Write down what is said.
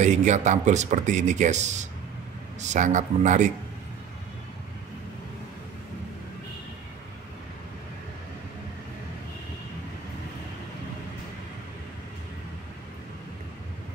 Sehingga tampil seperti ini guys. Sangat menarik.